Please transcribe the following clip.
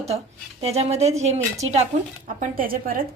होतं त्याच्यामध्ये हे मिरची टाकून आपण त्याचे परत.